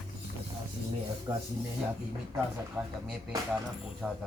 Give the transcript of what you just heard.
Adāsi me akāsi me ñātimittā sakhā ca me, petāna pūjā ca